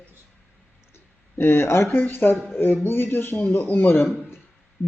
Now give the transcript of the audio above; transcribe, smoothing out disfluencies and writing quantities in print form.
Arkadaşlar, bu video sonunda umarım.